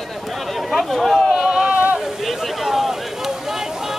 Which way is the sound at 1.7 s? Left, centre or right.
Right.